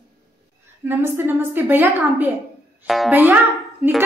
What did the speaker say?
नमस्ते, नमस्ते। भैया कहाँ पे है? भैया निकल।